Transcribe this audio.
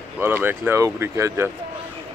Valamelyik leugrik egyet.